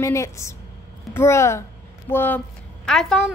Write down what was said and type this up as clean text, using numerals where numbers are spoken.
Minutes. Bruh. Well, I found